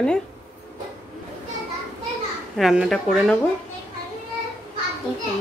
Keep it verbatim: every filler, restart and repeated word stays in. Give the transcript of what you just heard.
রান্নাটা করে নেব।